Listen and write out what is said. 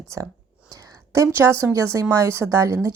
Тим часом я займаюся далі.